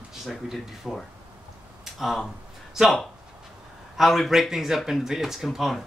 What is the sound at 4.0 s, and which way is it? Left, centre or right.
A man's voice, centre.